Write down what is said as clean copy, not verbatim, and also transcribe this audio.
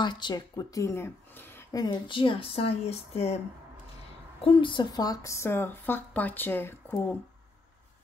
Pace cu tine. Energia sa este cum să fac pace cu